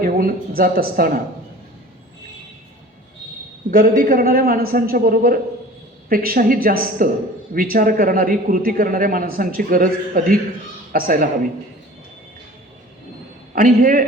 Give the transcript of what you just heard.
घेऊन जात असताना गर्दी करणाऱ्या माणसांच्या बरोबर पेक्षाही जास्त विचार करणारी, कृती करणाऱ्या माणसांची गरज अधिक असायला हवी. आणि हे.